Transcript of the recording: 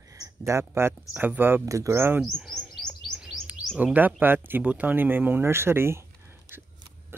Dapat above the ground. Ug dapat ibutang nimo imong nursery.